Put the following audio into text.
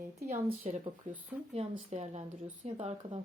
Neydi? Yanlış yere bakıyorsun, yanlış değerlendiriyorsun ya da arkadan.